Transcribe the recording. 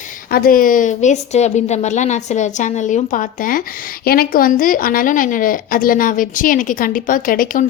அது வேஸ்ட்டு அப்படின்ற மாதிரிலாம் நான் சில சேனல்லையும் பார்த்தேன். எனக்கு வந்து ஆனாலும் நான் என்னோடய அதில் நான் வெற்றி எனக்கு கண்டிப்பாக கிடைக்கும்.